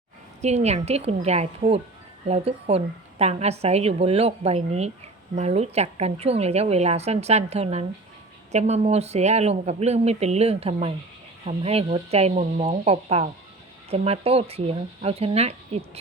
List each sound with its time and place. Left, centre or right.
0.4 s a woman's voice: right